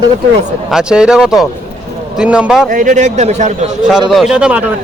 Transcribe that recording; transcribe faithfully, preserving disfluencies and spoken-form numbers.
আচ্ছা, এইটা কত? তিন নাম্বার? এটা একদমই সাড়ে দশ। সাড়ে দশ। এটা দাম আট হাজার।